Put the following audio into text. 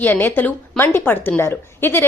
నేతలు మండిపడుతున్నారు. ఇది.